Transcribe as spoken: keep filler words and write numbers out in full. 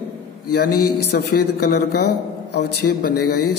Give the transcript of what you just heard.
यानी सफ़ेद कलर का अवक्षेप बनेगा ये।